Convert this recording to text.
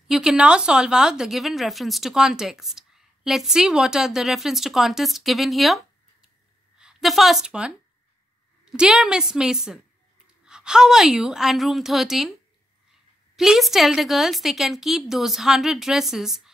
You can now solve out the given reference to context. Let's see what are the reference to context given here. The first one. Dear Miss Mason, how are you and room 13? Please tell the girls they can keep those 100 dresses.